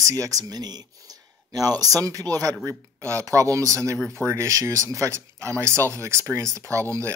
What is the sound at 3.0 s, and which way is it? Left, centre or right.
Speech, right.